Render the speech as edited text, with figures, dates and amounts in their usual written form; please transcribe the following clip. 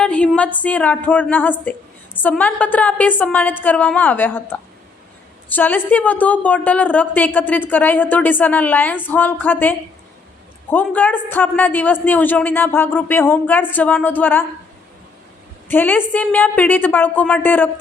હિંમતસિંહ રાઠોડના હસ્તે સન્માનપત્ર આપી સન્માનિત કરવામાં આવ્યા હતા. 40થી વધુ બોટલ રક્ત એકત્રિત કરાયું હતું. ડીસાના લાયન્સ હોલ ખાતે હોમગાર્ડ સ્થાપના દિવસની ઉજવણીના ભાગરૂપે હોમગાર્ડ્સ જવાનો દ્વારા થેલેસેમિયા પીડિત બાળકો માટે રક્ત.